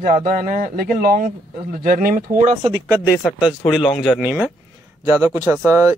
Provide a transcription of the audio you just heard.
ज़्यादा है ना, लेकिन लॉन्ग जर्नी में थोड़ा सा दिक्कत दे सकता है, थोड़ी लॉन्ग जर्नी में ज़्यादा कुछ ऐसा।